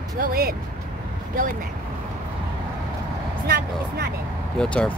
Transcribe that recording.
Go in. Go in there. It's not in. Yotaro.